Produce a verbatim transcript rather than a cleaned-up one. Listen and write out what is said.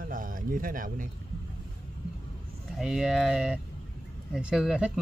Là như thế nào anh em? Thầy sư Thích.